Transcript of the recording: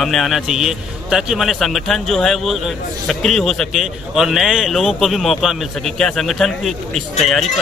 सामने आना चाहिए ताकि माने संगठन जो है वो सक्रिय हो सके और नए लोगों को भी मौका मिल सके। क्या संगठन की इस तैयारी पर?